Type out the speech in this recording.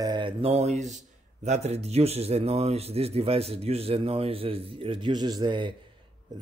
Noise that reduces the noise. This device reduces the noise, reduces the